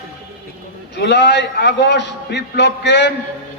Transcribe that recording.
July August বিপ্লবকে।